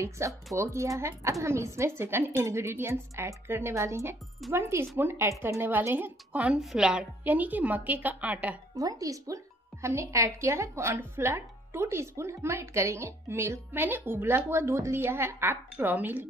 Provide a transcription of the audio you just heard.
Mix up हो गया है। अब हम इसमें second ingredients add करने वाले हैं। 1 टीस्पून ऐड करने वाले हैं कॉर्नफ्लावर यानी कि मक्के का आटा। 1 टीस्पून हमने ऐड किया है कॉर्नफ्लावर। 2 टीस्पून हम ऐड करेंगे मिल्क। मैंने उबला हुआ दूध लिया है, आप रॉ मिल्क।